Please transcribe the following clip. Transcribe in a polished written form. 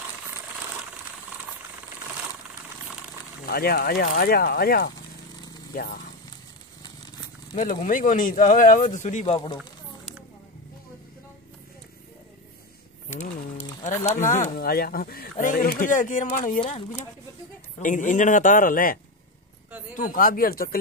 आजा आजा आजा आजा। क्या? मैं लगूं ही कोनी तो आवे आवे तो सुरी बापड़ो। अरे लाना। आजा। अरे रुक जा, के मानो ये रे, रुक जा। इंजन का तार ले। तू का भी चक्कर।